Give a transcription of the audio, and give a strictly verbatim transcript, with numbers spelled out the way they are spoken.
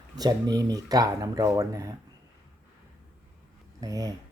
ชั้นนี้มีกาน้ำร้อนนะฮะ นี่